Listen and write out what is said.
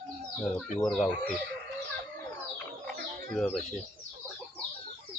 Pure गावठी. ही बघा कशी.